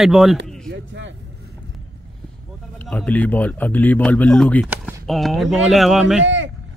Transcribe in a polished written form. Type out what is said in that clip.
Ball, अगली ball बल्लू की, और बॉल है हवा में।